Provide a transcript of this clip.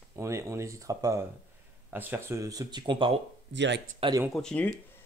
On n'hésitera pas à se faire ce petit comparo direct. Allez, on continue.